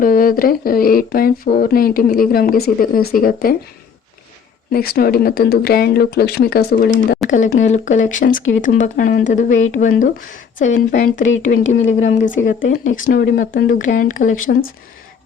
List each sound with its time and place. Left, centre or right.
0.0 s speech: left
4.7 s speech: left